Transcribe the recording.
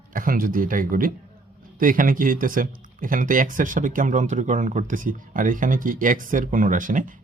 এখন যদি এটাই করি, তো এখানে কি হইতেছে? এখানে তো এক্স এর সাপেক্ষে আমরা অন্তরীকরণ করতেছি, আর এখানে কি এক্স এর কোনো রাশি নেই।